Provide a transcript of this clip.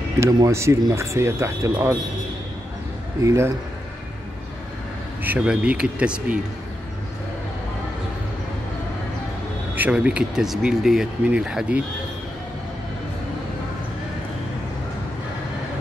إلى مواسير مخفية تحت الأرض، إلى شبابيك التسبيل. شبابيك التسبيل ديت من الحديد.